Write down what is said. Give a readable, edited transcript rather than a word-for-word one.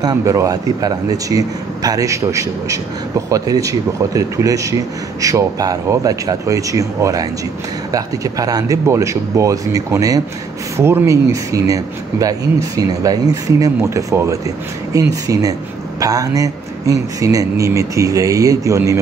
به راحتی پرنده چی؟ پرش داشته باشه. به خاطر چی؟ به خاطر طول چی؟ شاپرها و کتهای چی؟ آرنجی. وقتی که پرنده بالشو باز می‌کنه، فرم این سینه و این سینه و این سینه متفاوته. این سینه پهنه، این سینه نیمه تیغه‌ای یا نیمه.